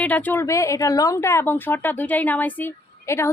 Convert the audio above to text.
এটা চলবে, এটা লংটা এবং শর্টটা দুইটাই নামাইছি। এটা।